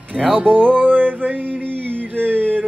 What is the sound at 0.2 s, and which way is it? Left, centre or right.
Music, left.